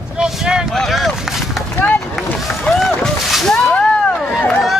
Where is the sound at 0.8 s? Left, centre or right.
Centre.